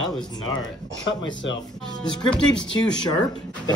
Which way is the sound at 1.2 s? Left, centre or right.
Left.